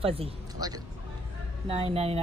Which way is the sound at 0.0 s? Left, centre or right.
Right.